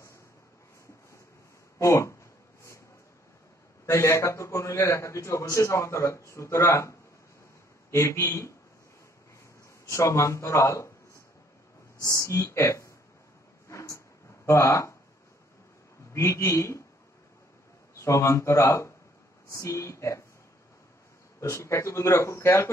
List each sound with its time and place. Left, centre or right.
1.8 s speech: left
3.8 s a man's voice: left
9.8 s a man's voice: left
12.0 s a man's voice: left
13.7 s a sound: left
16.1 s a man's voice: left
17.9 s a man's voice: left
21.4 s a man's voice: left